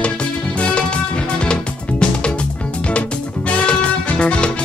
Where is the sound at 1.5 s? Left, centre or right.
Left.